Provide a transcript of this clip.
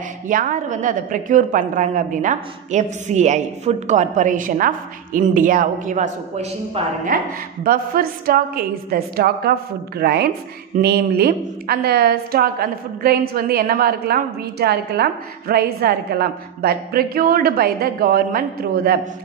யார் வந்து அதை ப்ரொக்யூர் பண்ணுறாங்க அப்படின்னா FCI, Food Corporation of India. ஓகேவா? ஸோ கொஷின் பாருங்கள். Buffer stock is the stock of food grains, namely அந்த ஸ்டாக், அந்த ஃபுட் கிரைன்ஸ் வந்து என்னவாக இருக்கலாம்? வீட்டாக இருக்கலாம், ரைஸாக இருக்கலாம். But procured by the government through the